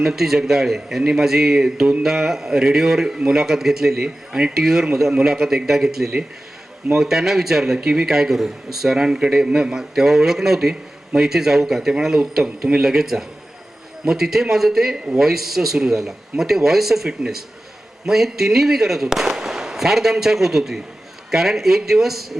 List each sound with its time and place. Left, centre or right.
0.0 s a man's voice: centre